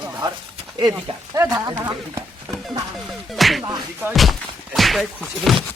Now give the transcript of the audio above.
ধর, এদিকে আয়, এ দাঁড়া, দাঁড়া। এদিকে আয়, এদিকে আয়, খুশি।